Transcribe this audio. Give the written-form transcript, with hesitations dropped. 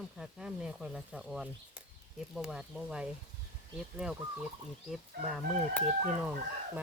คักงามแน่คอยละสะอ่อน เก็บบ่หวาดบ่ไหวเก็บแล้วก็เก็บอีกเก็บบ่ามือเก็บพี่น้อง